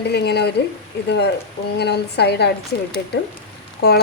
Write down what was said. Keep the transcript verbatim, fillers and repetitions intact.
ഇങ്ങനെ ഒരു ഇത് ഇങ്ങനെ ഒന്ന് സൈഡ് അടിച്ച് വിട്ടിട്ട്. കോളം.